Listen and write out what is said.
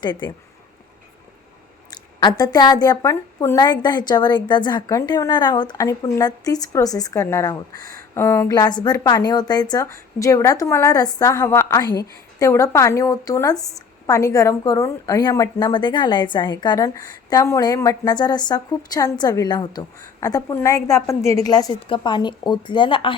येते. आता त्याआधी आपण पुन्हा एकदा ह्याच्यावर एकदा झाकण ठेवणार आहोत आणि पुन्हा तीच प्रोसेस करणार आहोत. ग्लासभर पाणी ओतायचं. जेवढा तुम्हाला रस्सा हवा आहे तेवढं पाणी ओतूनच पाणी गरम करून ह्या मटणामध्ये घालायचं आहे, कारण त्यामुळे मटणाचा रस्सा खूप छान चवीला होतो. आता पुन्हा एकदा आपण 1.5 ग्लास इतकं पाणी ओतलेलं आहे.